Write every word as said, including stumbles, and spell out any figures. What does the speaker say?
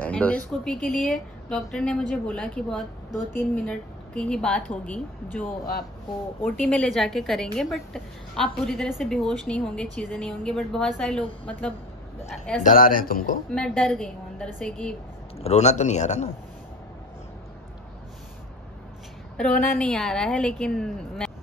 Endoscopy के लिए doctor ने मुझे बोला कि बहुत दो तीन मिनट की ही बात होगी जो आपको ओटी में ले जाके करेंगे, बट आप पूरी तरह से बेहोश नहीं होंगे, चीज़ें नहीं होंगी। बट बहुत सारे लोग मतलब ऐसा डरा रहे हैं तुमको। मैं डर गई हूँ अंदर से कि रोना तो नहीं आ रहा ना? रोना नहीं आ रहा है, लेकिन मैं।